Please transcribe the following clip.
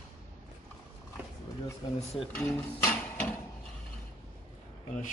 So we're just gonna set these. Gonna